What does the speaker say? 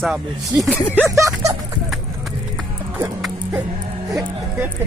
Same.